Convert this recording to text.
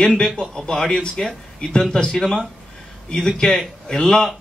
ಏನ್ ಬೇಕು ಒಬ್ಬ ಆಡಿಯನ್ಸ್ಗೆ ಇದ್ದಂಥ ಸಿನಿಮಾ. ಇದಕ್ಕೆ ಎಲ್ಲ.